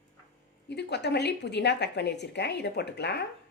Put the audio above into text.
இது கொத்தமல்லி புதினா கட் பண்ணி வச்சுருக்கேன், இதை போட்டுக்கலாம்.